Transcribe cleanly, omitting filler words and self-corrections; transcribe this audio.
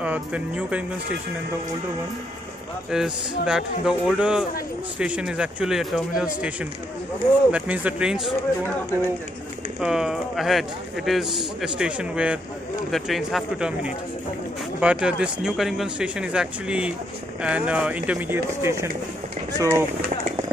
The new Karimganj station and the older one is that the older station is actually a terminal station. That means the trains don't go ahead. It is a station where the trains have to terminate. But this new Karimganj station is actually an intermediate station. So